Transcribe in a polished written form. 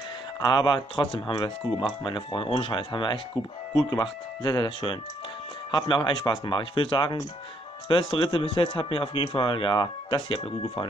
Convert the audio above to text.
Aber trotzdem haben wir es gut gemacht, meine Freunde. Ohne Scheiß, haben wir echt gut gemacht. Sehr, sehr, sehr schön. Hat mir auch echt Spaß gemacht. Ich würde sagen, das beste Rätsel bis jetzt hat mir auf jeden Fall, ja, das hier hat mir gut gefallen.